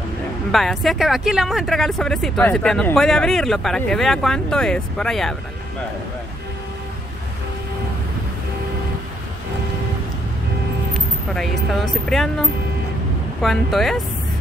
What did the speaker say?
Vaya, así es que aquí le vamos a entregar el sobrecito, don Cipriano. Puede abrirlo para que vea cuánto es. Por allá, ábralo. Por ahí está don Cipriano. ¿Cuánto es?